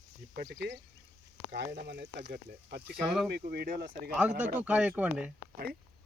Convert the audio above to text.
ఇప్పటికీ కాయడం అనేది తగ్గట్లేదు. పచ్చి కాయలు మీకు వీడియోలో సరిగా ఆకు తక్కువ, కాయ ఎక్కువ అండి.